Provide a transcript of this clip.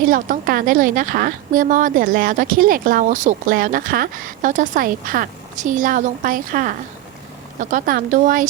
ที่เราต้องการได้เลยนะคะ เมื่อหม้อเดือดแล้วและขี้เหล็กเราสุกแล้วนะคะ เราจะใส่ผักชีลาวลงไปค่ะ แล้วก็ตามด้วย